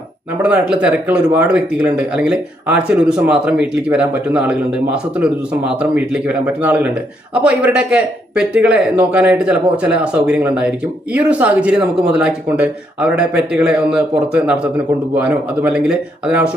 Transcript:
നമ്മുടെ നാട്ടിൽ തിരക്കുള്ള ഒരുപാട് വ്യക്തികളുണ്ട്. അല്ലെങ്കിൽ ആഴ്ചയിൽ ഒരു ദിവസം മാത്രം വീട്ടിലേക്ക് വരാൻ പറ്റുന്ന ആളുകളുണ്ട്, മാസത്തിൽ ഒരു ദിവസം മാത്രം വീട്ടിലേക്ക് വരാൻ പറ്റുന്ന ആളുകളുണ്ട്. അപ്പോൾ ഇവരുടെയൊക്കെ പെറ്റുകളെ നോക്കാനായിട്ട് ചിലപ്പോൾ ചില അസൗകര്യങ്ങളുണ്ടായിരിക്കും. ഈ ഒരു സാഹചര്യം നമുക്ക് മുതലാക്കിക്കൊണ്ട് അവരുടെ പെറ്റുകളെ ഒന്ന് പുറത്ത് നടത്തത്തിന് കൊണ്ടുപോകാനോ അതുമല്ലെങ്കിൽ അതിനാവശ്യമുള്ള